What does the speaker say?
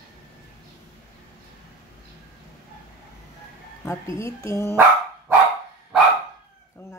Happy eating!